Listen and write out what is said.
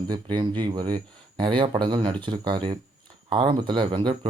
பிரேம்ஜி இவர் நிறையா படங்கள் நடிச்சிருக்காரு. ஆரம்பத்தில் வெங்கட்.